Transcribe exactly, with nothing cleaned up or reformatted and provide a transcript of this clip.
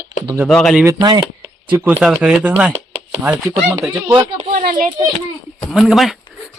तुमच्या दोघाला येत नाही, चिक्कू सारखं येतच नाही. माझ्या चिक्कूच म्हणतोय चिक्कू. एका पोराला येतच नाही. म्हण ग बाय.